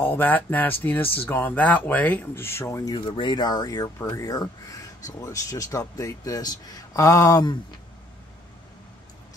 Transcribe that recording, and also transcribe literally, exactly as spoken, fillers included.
All that nastiness has gone that way. I'm just showing you the radar here per here. So let's just update this. Um,